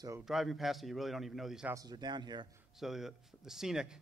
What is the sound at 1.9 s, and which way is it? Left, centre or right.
Speech, right.